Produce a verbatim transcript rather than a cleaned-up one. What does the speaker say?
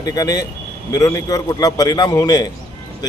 ठिकाणी मिरवणुकीवर कुठला परिणाम होऊ नये.